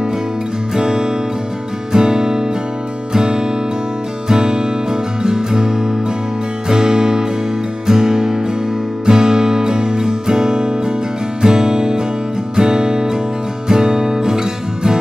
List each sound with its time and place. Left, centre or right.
0.7 s music: centre